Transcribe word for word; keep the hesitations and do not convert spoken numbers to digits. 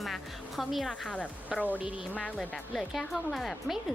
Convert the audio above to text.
มาเพราะมีราคาแบบโปรดีๆ มากเลยแบบเหลือแค่ห้องละแบบไม่ถึง